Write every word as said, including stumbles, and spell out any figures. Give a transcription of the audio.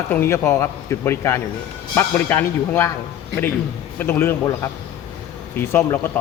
ตรงนี้ก็พอครับ จุดบริการอยู่นี้ปลั๊กบริการนี่อยู่ข้างล่าง ไม่ได้อยู่ ไม่ต้องเรื่องบนหรอกครับ สีส้มเราก็ต่อ